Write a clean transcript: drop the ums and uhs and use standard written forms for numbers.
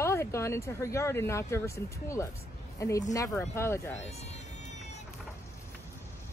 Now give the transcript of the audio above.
Had gone into her yard and knocked over some tulips, and they'd never apologized.